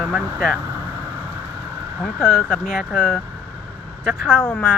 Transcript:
มันจะ ของเธอกับเมียเธอ จะเข้ามา